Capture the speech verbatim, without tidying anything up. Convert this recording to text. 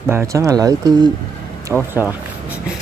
បាទអញ្ចឹងឥឡូវគឺអូចោះ។